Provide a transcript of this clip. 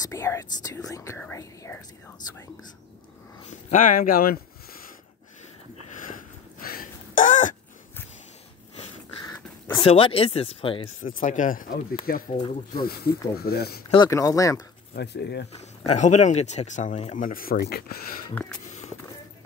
Spirits do linger right here. See the old swings. All right, I'm going. So what is this place? It's like a... I would be careful. It looks very steep over there. Hey, look, an old lamp. I see, yeah. I hope I don't get ticks on me. I'm gonna freak.